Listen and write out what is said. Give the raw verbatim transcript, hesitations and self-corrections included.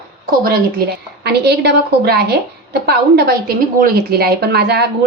खोबरं घेतलेलं आहे आणि एक डबा खोबरं आहे तर पाऊण डबा इथे मी गूळ घेतलेला आहे. पण माझा हा गूळ.